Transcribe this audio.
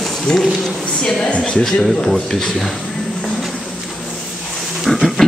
Все, да? Все ставят подписи.